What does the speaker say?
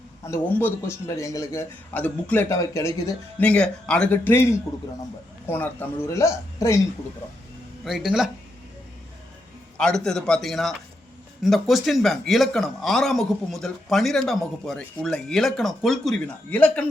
அந்த 9 question paper எங்களுக்கு அது புக்லெட்டாகவே கிடைக்குது. நீங்கள் அதுக்கு ட்ரைனிங் கொடுக்குறோம். நம்ம கோனார் தமிழூரில் ட்ரைனிங் கொடுக்குறோம். ரைட்டுங்களா? அடுத்தது பார்த்தீங்கன்னா இந்த கொஸ்டின் பேங்க் இலக்கணம் 6ஆம் வகுப்பு முதல் 12ஆம் வகுப்பு வரை உள்ள இலக்கணம் கொள்குறி வினா. இலக்கணம்.